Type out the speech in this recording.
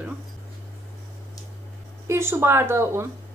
1 su bardağı un.